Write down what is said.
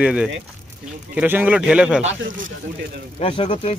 দিয়ে দে, কেরোসিনগুলো ঢেলে ফেল।